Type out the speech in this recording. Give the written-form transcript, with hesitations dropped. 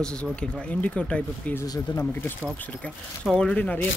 ஓகேங்களா? Indigo type pieces வந்து நம்மக்கிட்ட ஸ்டாக்ஸ் இருக்குது. ஸோ ஆல்ரெடி நிறைய.